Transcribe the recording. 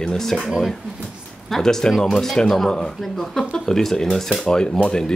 Inner sac oil. Oh, that's stand normal, stand normal. So this is the inner sac oil, more than this.